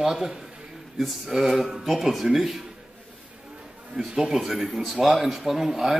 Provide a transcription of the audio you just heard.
Ist doppelsinnig. Ist doppelsinnig. Und zwar Entspannung ein.